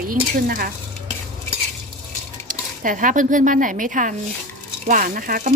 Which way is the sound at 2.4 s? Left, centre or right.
Right.